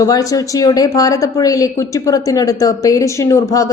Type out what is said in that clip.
ചൊവ്വാഴ്ച ഉച്ചയോടെ ഭാരതപ്പുഴയിലെ കുറ്റിപ്പുറത്തിനടുത്ത് പേരിശിന്നൂർ ഭാഗത്ത്.